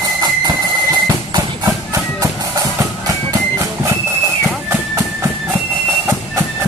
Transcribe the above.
(no speech)